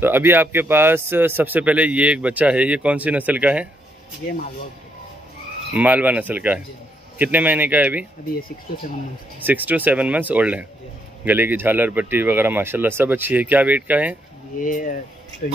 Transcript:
तो अभी आपके पास सबसे पहले ये एक बच्चा है, ये कौन सी नस्ल का है? ये मालवा। मालवा नस्ल का है। कितने महीने का है अभी? अभी ये 6 to 7 months। 6 to 7 months old है। गले की झालर पट्टी वगैरह माशाल्लाह सब अच्छी है। क्या वेट का है? ये?